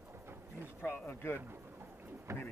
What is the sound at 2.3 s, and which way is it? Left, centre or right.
Speech, right.